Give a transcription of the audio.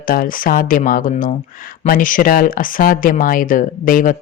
സാധ്യമാകുന്നു. മനുഷ്യരാൽ അസാധ്യമായത്.